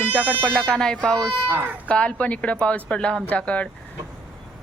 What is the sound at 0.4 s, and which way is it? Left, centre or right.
Speech, centre.